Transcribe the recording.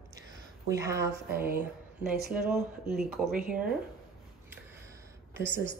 We have a nice little leak over here. This is